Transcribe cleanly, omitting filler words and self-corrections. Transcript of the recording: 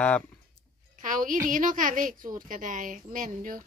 บ เข้าอีหลีเนาะค่ะ เลขสูตรก็ได้ แม่นอยู่